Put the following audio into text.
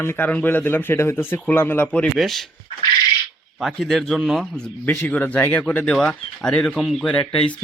আমি কারণ বলে দিলাম, সেটা হইতেছে খোলামেলা পরিবেশ, পাখিদের জন্য বেশি করে জায়গা করে দেওয়া, আর এরকম করে একটা।